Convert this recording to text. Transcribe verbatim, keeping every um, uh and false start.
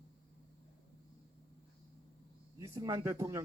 이승만 대통령.